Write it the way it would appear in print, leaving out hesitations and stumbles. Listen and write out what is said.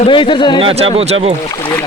না, চাবো চাবো।